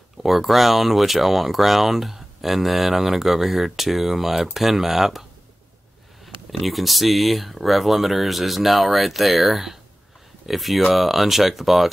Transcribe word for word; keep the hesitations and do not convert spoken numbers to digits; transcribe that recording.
or ground, which I want ground. And then I'm gonna go over here to my pin map, and you can see rev limiters is now right there. If you uh, uncheck the box,